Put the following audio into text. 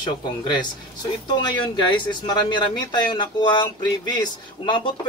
Congress. So ito ngayon guys is marami-rami tayong nakuha ang freebies. Umabot po